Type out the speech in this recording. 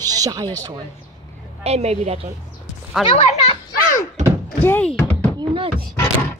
Shyest one. And maybe that one. I don't know. No, I'm not shy. Yay, you nuts.